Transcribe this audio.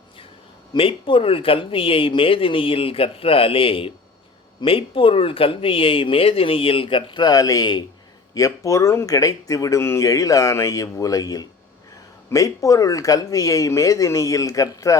மெய்ப்பொருள் கல்வியை மேதினியில் கற்றாலே, மெய்ப்பொருள் கல்வியை மேதினியில் கற்றாலே எப்பொருளும் கிடைத்துவிடும் எழிலான இவ்வுலகில். மெய்ப்பொருள் கல்வியை மேதினியில் கற்றாலே.